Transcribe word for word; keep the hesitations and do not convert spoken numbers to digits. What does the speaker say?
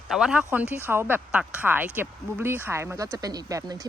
แต่ว่าถ้าคนที่เขาแบบตักขายเก็บบลูเบอร์รี่ขายมันก็จะเป็นอีกแบบหนึ่งที่